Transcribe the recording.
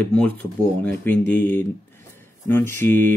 Molto buone, quindi non ci